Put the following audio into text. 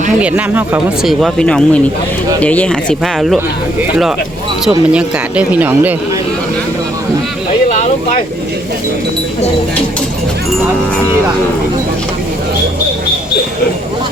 ทางเวียดนามเฮาเขามาซื้อบ่พี่น้องมื้อนี้ เดี๋ยวยายหาสิพาเลาะชมบรรยากาศเด้อพี่น้องเด้อ ไปลาลงไป